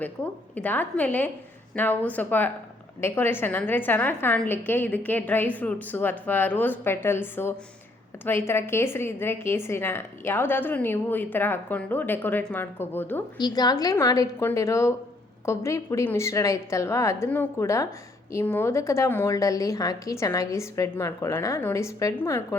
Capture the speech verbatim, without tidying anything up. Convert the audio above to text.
ಬೇಕು. ಇದಾದಮೇಲೆ ನಾವು ಸ್ವಲ್ಪ ಡೆಕೋರೇಷನ್ ಅಂದರೆ ಚೆನ್ನಾಗಿ ಕಾಣಲಿಕ್ಕೆ ಇದಕ್ಕೆ ಡ್ರೈ ಫ್ರೂಟ್ಸು ಅಥವಾ ರೋಸ್ ಪೆಟಲ್ಸು ಅಥವಾ ಈ ಥರ ಕೇಸರಿ ಇದ್ದರೆ ಕೇಸರಿನ ಯಾವುದಾದ್ರೂ ನೀವು ಈ ಥರ ಹಾಕ್ಕೊಂಡು ಡೆಕೋರೇಟ್ ಮಾಡ್ಕೋಬೋದು. ಈಗಾಗಲೇ ಮಾಡಿಟ್ಕೊಂಡಿರೋ ಕೊಬ್ಬರಿ ಪುಡಿ ಮಿಶ್ರಣ ಇತ್ತಲ್ವ, ಅದನ್ನು ಕೂಡ ಈ ಮೋದಕದ ಮೋಲ್ಡಲ್ಲಿ ಹಾಕಿ ಚೆನ್ನಾಗಿ ಸ್ಪ್ರೆಡ್ ಮಾಡ್ಕೊಳ್ಳೋಣ. ನೋಡಿ, ಸ್ಪ್ರೆಡ್ ಮಾಡ್ಕೊಂಡು.